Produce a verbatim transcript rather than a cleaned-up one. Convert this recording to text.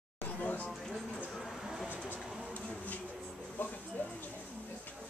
Okay.